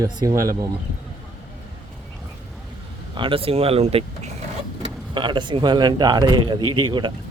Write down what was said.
సింహాల బొమ్మ. ఆడ సింహాలు ఉంటాయి. ఆడ సింహాలు అంటే ఆడే కదా, ఈడి కూడా.